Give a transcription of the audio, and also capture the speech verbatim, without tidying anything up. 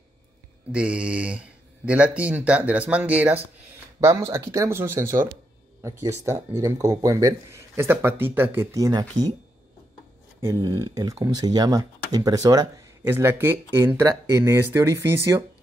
de, de la tinta, de las mangueras. Vamos, aquí tenemos un sensor. Aquí está, miren cómo pueden ver. Esta patita que tiene aquí, el, el ¿cómo se llama? La impresora, es la que entra en este orificio.